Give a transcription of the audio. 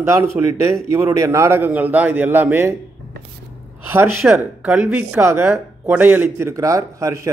தான் சொல்லிட்டு இவருடைய நாடகங்கள் தான் இது எல்லாமே. ஹர்ஷர் கல்விக்காக கொடையளித்திருக்கிறார். ஹர்ஷர்.